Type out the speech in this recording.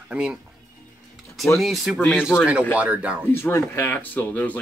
I mean, to me, Superman's just kind of watered down. These were in packs, though. There was